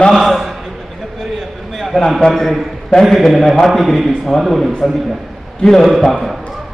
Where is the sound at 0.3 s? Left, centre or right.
Centre.